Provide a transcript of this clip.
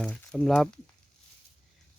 สำหรับ